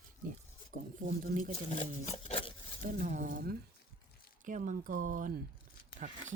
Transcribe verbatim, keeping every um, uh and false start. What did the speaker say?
เนี่ยกล่องโฟมตรงนี้ก็จะมี ต้นหอม แก้วมังกร ผักชี